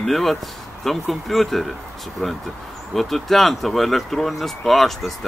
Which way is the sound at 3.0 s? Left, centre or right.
Centre.